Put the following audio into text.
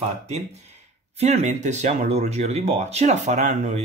Infatti, finalmente siamo al loro giro di boa. Ce la faranno?